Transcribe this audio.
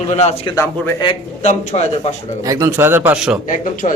না, আজকে দাম পড়বে একদম 6500 টাকা। একদম 6500। একদম।